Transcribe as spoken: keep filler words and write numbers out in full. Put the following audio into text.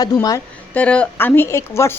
धुमाळ. तर आम्ही एक व्हॉट्सअप.